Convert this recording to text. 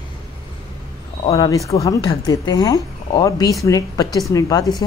और अब इसको हम ढक देते हैं और 20 मिनट 25 मिनट बाद इसे।